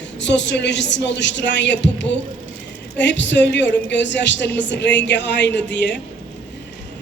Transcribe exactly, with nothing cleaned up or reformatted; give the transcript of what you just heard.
Sosyolojisini oluşturan yapı bu. Ve hep söylüyorum gözyaşlarımızın rengi aynı diye.